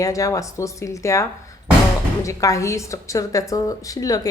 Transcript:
ज्या वास्तू असतील त्या म्हणजे काही स्ट्रक्चर त्याचं शिल्लक आहे.